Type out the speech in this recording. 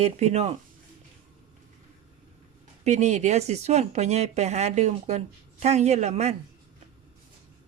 พี่น้อง ปีนี้เดี๋ยวสิชวนพ่อใหญ่ไปหาดื่มก่อนทางเยอรมัน